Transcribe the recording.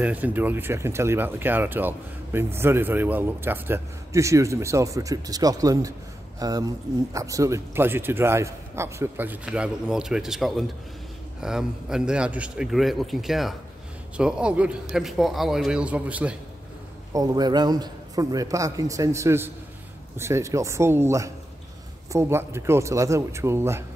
Anything derogatory I can tell you about the car at all. Been very, very well looked after. Just used it myself for a trip to Scotland. Absolutely pleasure to drive. Absolute pleasure to drive up the motorway to Scotland. And they are just a great looking car. So all good. M Sport alloy wheels, obviously, all the way around. Front rear parking sensors. We'll say it's got full black Dakota leather, which we'll